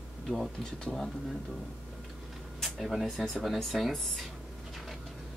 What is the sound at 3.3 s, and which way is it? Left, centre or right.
Speech, centre.